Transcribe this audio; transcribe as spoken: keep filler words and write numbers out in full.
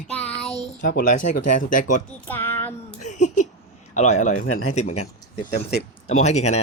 ใจ ชอบกดไลค์ใช่กดแชร์ถูกใจกด ติดตาม อร่อยอร่อยเพื่อนให้สิบเหมือนกันสิบเต็มสิบแล้วโมให้กี่คะแนน